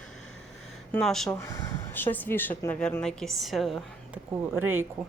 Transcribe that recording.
Нашу щось вішать, мабуть, якусь таку рейку.